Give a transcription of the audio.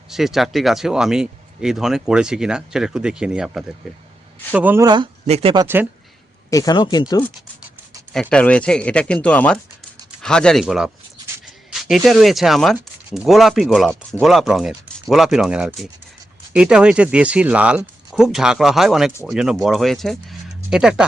সেই চারটি গাছেও আমি এই ধরনের করেছি কিনা সেটা একটু দেখিয়ে নিই আপনাদেরকে। তো বন্ধুরা দেখতে পাচ্ছেন এখানেও কিন্তু একটা রয়েছে, এটা কিন্তু আমার হাজারি গোলাপ। এটা রয়েছে আমার গোলাপি গোলাপ, গোলাপ রঙের, গোলাপি রঙের আর কি। এটা হয়েছে দেশি লাল, খুব ঝাঁকড়া হয় অনেক, ওই জন্য বড় হয়েছে। এটা একটা।